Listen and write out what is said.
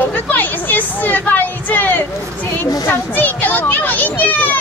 我们怪先示范一次，请长进哥哥给我音乐。